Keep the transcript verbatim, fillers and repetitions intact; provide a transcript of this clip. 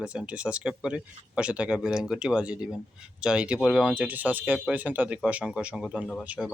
চ্যানেলটি সাবস্ক্রাইব করে পাশে থাকা বেল আইকনটি বাজিয়ে দিবেন। যারা ইতিপূর্বে আমার চ্যানেলটি সাবস্ক্রাইব করেছেন, তাদেরকে অসংখ্য অসংখ্য ধন্যবাদ। সবাই।